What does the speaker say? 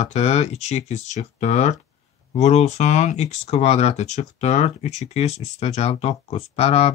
2x çıx 4 vurulsun x kvadratı çıx 4, 3x üstə gəl 9 bərabər.